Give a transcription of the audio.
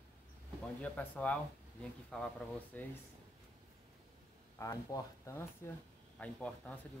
Bom dia, pessoal, vim aqui falar para vocês a importância de